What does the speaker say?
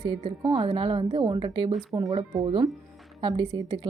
சேர்த்துருக்கோம். அதனால் வந்து 1.5 டேபிள் ஸ்பூன் கூட போதும். அப்படி சேர்த்துக்கலாம்.